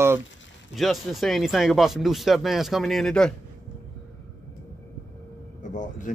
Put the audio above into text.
Justin say anything about some new step vans coming in today? About the